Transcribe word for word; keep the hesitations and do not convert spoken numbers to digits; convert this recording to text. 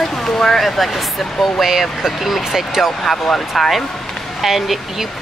Like more of like a simple way of cooking because I don't have a lot of time. And you